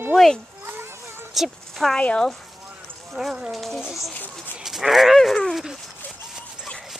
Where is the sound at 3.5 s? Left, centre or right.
Centre.